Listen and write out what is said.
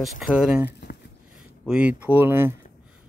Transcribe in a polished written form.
Cutting, weed pulling.